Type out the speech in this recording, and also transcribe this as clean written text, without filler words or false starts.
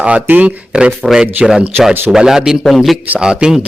Ating refrigerant charge. Wala din pong leak sa ating